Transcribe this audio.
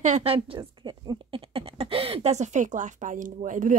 I'm just kidding. That's a fake laugh, by the way.